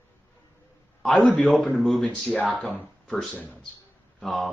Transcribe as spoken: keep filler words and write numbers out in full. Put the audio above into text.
I would be open to moving Siakam for Simmons. Um,